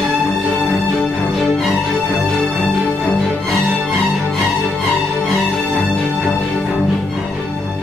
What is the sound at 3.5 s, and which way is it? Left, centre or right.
Music, centre.